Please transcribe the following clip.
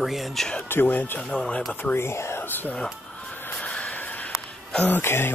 3-inch, 2-inch. I know I don't have a 3, so. Okay,